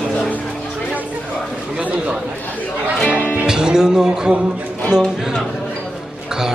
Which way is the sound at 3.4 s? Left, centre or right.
Centre.